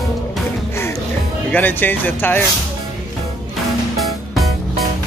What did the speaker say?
We're gonna change the tire.